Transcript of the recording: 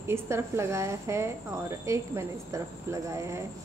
इस तरफ लगाया है और एक मैंने इस तरफ लगाया है।